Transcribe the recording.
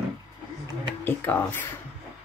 Ik off.